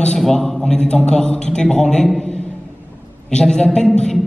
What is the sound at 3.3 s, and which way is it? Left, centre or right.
Speech, centre.